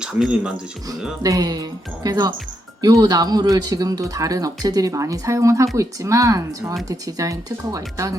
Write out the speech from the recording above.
자매님 만드신 거예요? 네. 그래서 요 나무를 지금도 다른 업체들이 많이 사용을 하고 있지만 저한테 디자인 특허가 있다는.